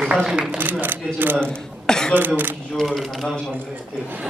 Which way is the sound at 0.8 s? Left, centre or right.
Right.